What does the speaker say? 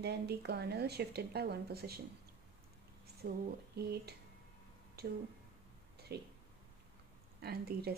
Then the kernel shifted by one position. So 8, 2, 3, and the rest.